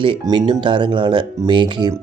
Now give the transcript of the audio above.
മിന്നും താരങ്ങളാണ് മേഘയും.